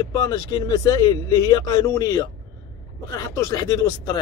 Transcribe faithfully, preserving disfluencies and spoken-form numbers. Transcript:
Dépannage، كاين مسائل اللي هي قانونية، ما كنحطوش الحديد وسط الطريق.